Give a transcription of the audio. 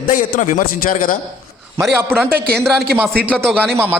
ఎత్తున విమర్శించారు కదా. మరి అప్పుడంటే కేంద్రానికి మా సీట్లతో కానీ మా